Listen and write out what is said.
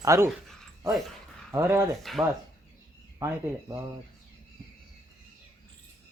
આરું ઓય, હવે રેવા દે, બસ પાણી પી લે બસ.